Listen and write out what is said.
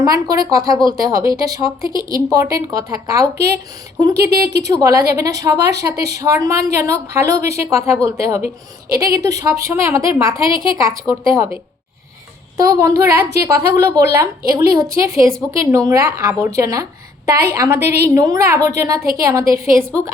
সম্মান করে কথা বলতে হবে, এটা সব থেকে ইম্পর্ট্যান্ট কথা। কাউকে হুমকি দিয়ে কিছু বলা যাবে না, সবার সাথে সম্মানজনক ভালোবেসে কথা বলতে হবে। এটা কিন্তু সব সময় আমাদের মাথায় রেখে কাজ করতে হবে। তো বন্ধুরা, যে কথাগুলো বললাম এগুলি হচ্ছে ফেসবুকের নোংরা আবর্জনা। তাই আমাদের এই নোংরা আবর্জনা থেকে আমাদের ফেসবুক।